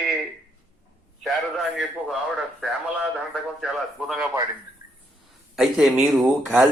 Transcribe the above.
శారద అని చెప్పి ఒక ఆవిడ శ్యామలా దండకం చాలా అద్భుతంగా పాడింది. అయితే మీరు.